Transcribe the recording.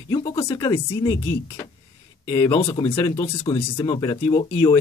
Y un poco acerca de CineGeek. Vamos a comenzar entonces con el sistema operativo iOS.